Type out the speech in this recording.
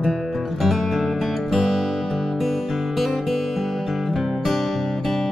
(no speech)